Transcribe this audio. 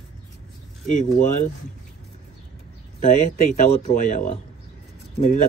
Igual está este y está otro allá abajo. Medida.